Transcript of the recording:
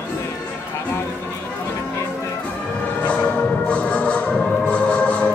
Estaba independiente.